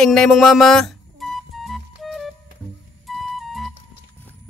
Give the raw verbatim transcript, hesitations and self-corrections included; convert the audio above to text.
Ingnay mong mama.